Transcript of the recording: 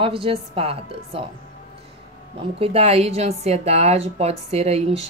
Nove de espadas, ó. Vamos cuidar aí de ansiedade, pode ser aí